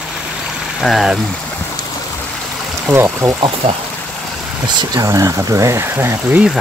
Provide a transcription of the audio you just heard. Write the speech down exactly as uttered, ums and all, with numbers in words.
Um, local offer. Let's sit down and have a break, a breather.